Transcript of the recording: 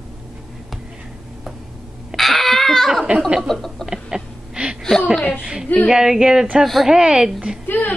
You gotta get a tougher head.